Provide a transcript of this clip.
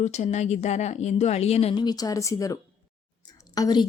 ಚೆನ್ನಾಗಿದ್ದಾರಾ ಎಂದು ಅಳಿಯನನ್ನು ವಿಚಾರಿಸಿದರು. ಅವರಿಗೆ.